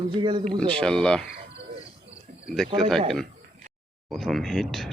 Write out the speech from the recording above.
ইনশাল্লাহ দেখতে থাকেন। প্রথম হিট।